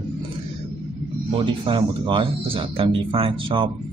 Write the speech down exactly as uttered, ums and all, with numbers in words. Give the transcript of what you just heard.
Bodify là một gói cơ sở hạ tầng DeFi cho.